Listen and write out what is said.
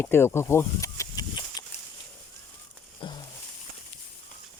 เติบครับผม